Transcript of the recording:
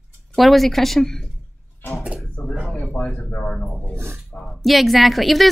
What was your question? Oh, so this only applies if there are no holes. Yeah, exactly. If there's